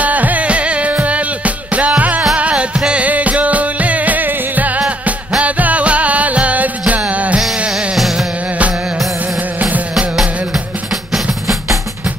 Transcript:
جاهل، لا عاد تقولي لا هذا ولد جاهل.